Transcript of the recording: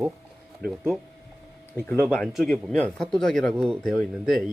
그리고 또 이 글러브 안쪽에 보면 사토자기라고 되어 있는데,